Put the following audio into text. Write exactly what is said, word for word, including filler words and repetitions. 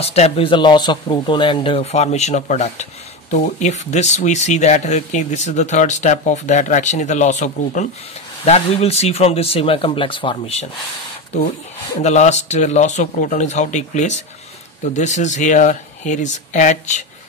Step is the loss of proton and uh, formation of product. So if this we see that okay, this is the third step of that reaction is the loss of proton, that we will see from this sigma complex formation. So in the last uh, loss of proton is how take place. So this is here, here is H.